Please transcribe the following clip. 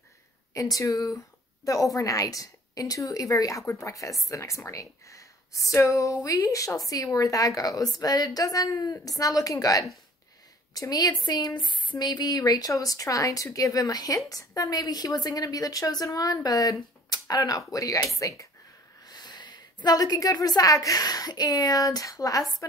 into the overnight, into a very awkward breakfast the next morning. So we shall see where that goes, but it's not looking good. To me, it seems maybe Rachel was trying to give him a hint that maybe he wasn't going to be the chosen one, but I don't know. What do you guys think? It's not looking good for Zach. And last but